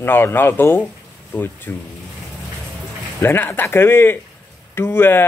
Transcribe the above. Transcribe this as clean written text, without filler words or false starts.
007. Lah nak tak gawe 2.